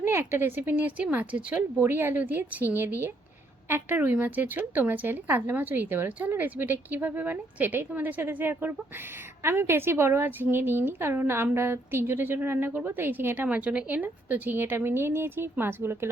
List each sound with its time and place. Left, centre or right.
0.0 s speech: right